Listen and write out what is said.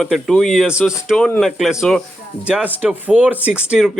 ಮತ್ತು 2 years stone necklace just 460 rupees.